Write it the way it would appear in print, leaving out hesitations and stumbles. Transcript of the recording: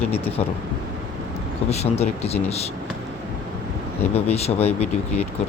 নিতে পারো। খুবই সুন্দর একটি জিনিস। এভাবেই সবাই ভিডিও ক্রিয়েট করে।